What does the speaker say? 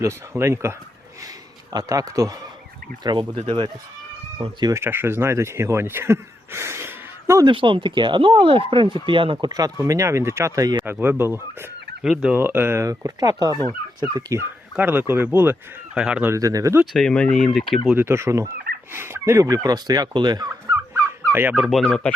Плюс ленька. А так то треба буде дивитись. Вон ті весь час щось знайдуть і гонять. Ну, одним словом таке. Ну, але в принципі я на курчат поміняв, індичата є, так вибило. Відео курчата, ну, це такі карликові були, хай гарно людини ведуться, і мені індики будуть, то що, ну, не люблю просто я коли. А я бурбонами перший.